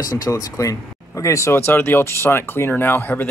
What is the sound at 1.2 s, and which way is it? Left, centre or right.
Speech, left.